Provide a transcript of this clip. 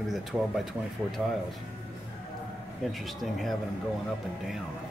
Maybe the 12 by 24 tiles. Interesting having them going up and down.